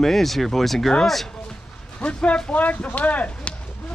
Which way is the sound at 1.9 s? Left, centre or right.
Left.